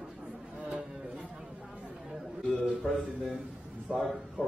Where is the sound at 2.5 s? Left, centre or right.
Centre.